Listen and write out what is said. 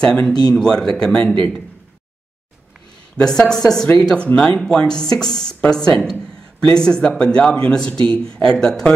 17 were recommended. The success rate of 9.6% places the Punjab University at the